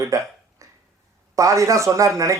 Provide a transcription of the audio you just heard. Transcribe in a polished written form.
பாதி தான் சொன்னார்.